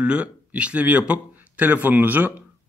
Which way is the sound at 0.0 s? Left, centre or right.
Centre.